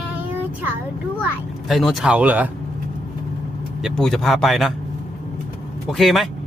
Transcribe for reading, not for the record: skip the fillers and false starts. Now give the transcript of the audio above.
ไดโนเสาร์ด้วย ไดโนเสาร์เหรอ เดี๋ยวปู่จะพาไปนะ โอเคไหม?